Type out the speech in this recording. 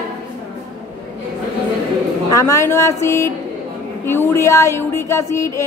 Amino acid, urea, uric acid.